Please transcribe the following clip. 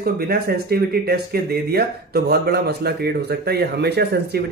इसको बिना sensitivity test के दे दिया तो बहुत बड़ा मसला क्रिएट हो सकता है। ये हमेशा सेंसिटिविटी।